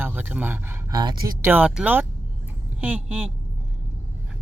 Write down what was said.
เราก็จะมาหาที่จอดรถ ฮิฮิ